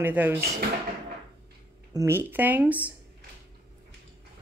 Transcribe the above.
One of those meat things.